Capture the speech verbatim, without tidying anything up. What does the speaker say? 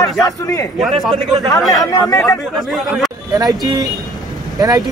सुनिए, हमने हमने हमने N I T N I T.